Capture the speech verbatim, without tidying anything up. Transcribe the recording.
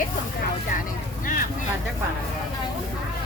เห็ดผึ้งขาวจ้ะนี่งาม บาทจักบาท